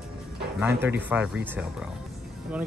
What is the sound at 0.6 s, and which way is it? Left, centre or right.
Speech, centre.